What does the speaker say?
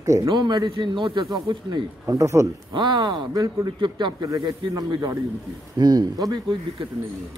No medicine, no चश्मा, कुछ नहीं। वंडरफुल। हाँ बिल्कुल चुपचाप चले गए, इतनी लंबी दाढ़ी उनकी, कभी कोई दिक्कत नहीं है।